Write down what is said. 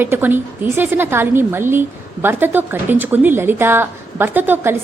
పెట్టుకుని తీసేసిన తాళిని మళ్లీ భర్తతో కట్టించుకుంది లలిత. భర్తతో కలిసి.